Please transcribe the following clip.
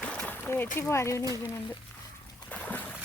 ചേച്ചി പാലുവിന് ഇരിക്കുന്നുണ്ട്.